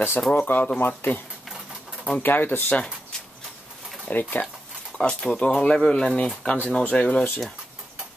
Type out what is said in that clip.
Tässä ruoka-automaatti on käytössä. Eli kun astuu tuohon levylle, niin kansi nousee ylös ja